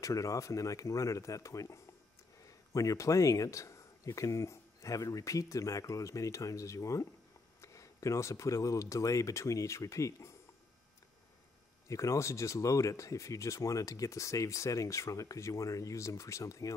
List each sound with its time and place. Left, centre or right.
0.0 s speech: left
11.9 s speech: left